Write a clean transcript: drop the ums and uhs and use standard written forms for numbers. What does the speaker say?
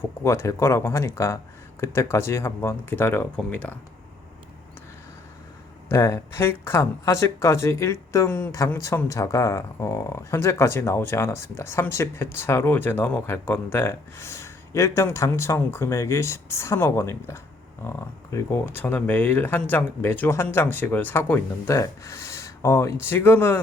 복구가 될 거라고 하니까 그때까지 한번 기다려 봅니다. 네, 페이캄 아직까지 1등 당첨자가 현재까지 나오지 않았습니다. 30회차로 이제 넘어갈 건데 1등 당첨 금액이 13억 원입니다. 그리고 저는 매일 한 장, 매주 한 장씩을 사고 있는데 지금은